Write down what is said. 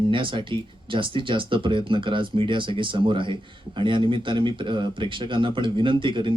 आणण्यासाठी जास्तीत जास्त प्रयत्न करा. आज मीडिया सगळे समोर आहे आणि या निमित्ताने मी प्रेक्षकांना पण विनंती करीन.